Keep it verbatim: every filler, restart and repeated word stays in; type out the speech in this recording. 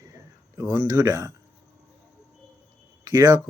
বন্ধুরা, কীরকম।